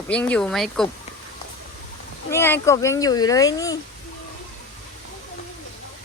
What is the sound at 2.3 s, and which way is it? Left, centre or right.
Speech, centre.